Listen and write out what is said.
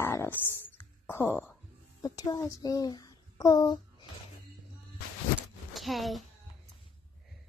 Out of coal. What do I say? Out of coal. Okay.